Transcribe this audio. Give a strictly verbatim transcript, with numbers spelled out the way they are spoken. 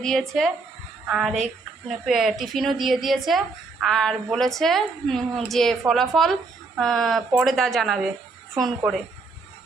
দিয়েছে, আর এই টিফিনও দিয়ে দিয়েছে, আর বলেছে যে ফলাফল পরে তা জানাবে ফোন করে।